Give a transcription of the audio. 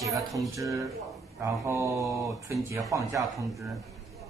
写个通知，然后春节放假通知。